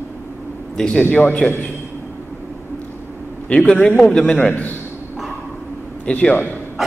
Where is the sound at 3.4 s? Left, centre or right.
Centre.